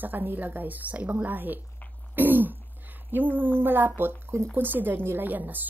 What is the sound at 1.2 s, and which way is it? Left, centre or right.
Speech, right.